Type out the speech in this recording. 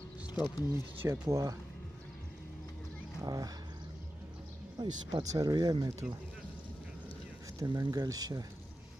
Stopni ciepła. No i spacerujemy tu w tym Engelsie.